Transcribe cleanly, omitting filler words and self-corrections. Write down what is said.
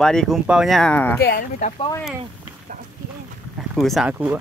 Padi kumpaunya. Okey, lebih tapau eh. Tak sikit eh. Aku sak aku.